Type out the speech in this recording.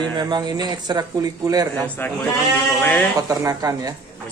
Memang ini ekstrakurikuler ya untuk peternakan ya.